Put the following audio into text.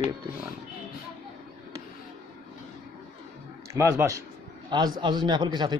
تُہۍ وَنان۔ بس، بس۔ آزٕچ محفل گژھِ اَتھٕے۔